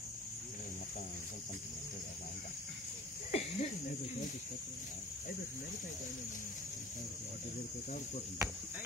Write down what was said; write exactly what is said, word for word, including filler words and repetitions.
మొత్తం.